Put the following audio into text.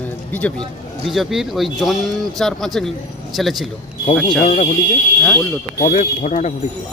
বিজেপির ওই জন 4-5 ছেলে ছিল। কবে ঘটনাটা ঘটেছে? হ্যাঁ? বললো তো। কবে ঘটনাটা ঘটেছে?